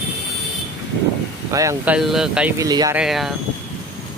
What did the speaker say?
भाई अंकल कहीं भी ले जा रहे हैं यार।